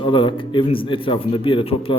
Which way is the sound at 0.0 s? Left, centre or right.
Left.